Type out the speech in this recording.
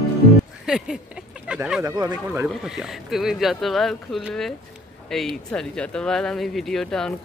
দেখো দেখো আমি কেমন ললিপপ খাচ্ছি। তুমি যতবার খুলবে, এই সরি, যতবার আমি ভিডিওটা অন।